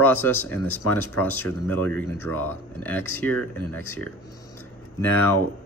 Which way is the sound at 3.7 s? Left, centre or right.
Left.